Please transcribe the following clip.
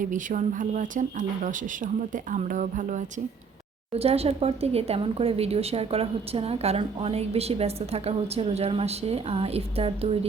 ভীষণ ভালো আছেন। আল্লাহর অশেষ রহমতে আমরাও ভালো আছি। রোজা আসার পর থেকে তেমন করে ভিডিও শেয়ার করা হচ্ছে না, কারণ অনেক বেশি ব্যস্ত থাকা হচ্ছে রোজার মাসে। ইফতার তৈরি।